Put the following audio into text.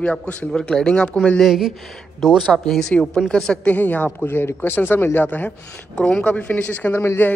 भी आपको silver cladding आपको मिल जाएगी। डोर्स आप यहीं से ओपन कर सकते हैं। यहाँ आपको जो है रिक्वेस्ट सेंसर मिल जाता है। क्रोम का भी फिनिश इसके अंदर मिल जाएगा।